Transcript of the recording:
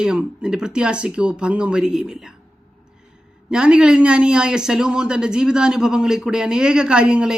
നിന്റെ പ്രത്യാശയ്ക്കോ ഭംഗം വരികയുമില്ല. ജ്ഞാനികളിൽ ജ്ഞാനിയായ ശലോമോൻ തന്റെ ജീവിതാനുഭവങ്ങളിൽ കൂടെ അനേക കാര്യങ്ങളെ